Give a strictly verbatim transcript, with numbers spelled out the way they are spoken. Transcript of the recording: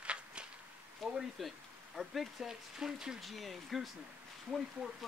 Well, what do you think? Our Big Tex twenty-two G N gooseneck, twenty-four foot.